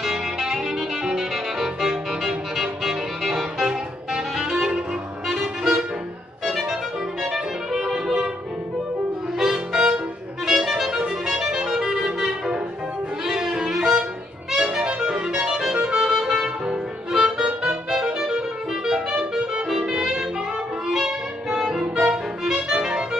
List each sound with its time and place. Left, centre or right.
0.0 s music: centre
9.4 s music: centre
10.9 s music: right
11.2 s music: centre